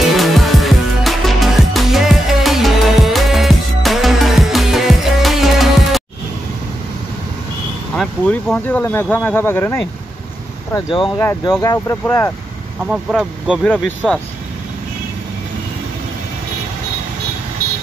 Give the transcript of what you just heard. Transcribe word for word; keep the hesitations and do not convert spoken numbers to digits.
ଆମେ ପୁରୀ ପହଞ୍ଚିଗଲେ ମେଘୁଆ ମେଘୁଆ ପାଖରେ ନାଇଁ, ପୁରା ଜଗା ଜଗା ଉପରେ ପୁରା ଆମର ପୁରା ଗଭୀର ବିଶ୍ୱାସ।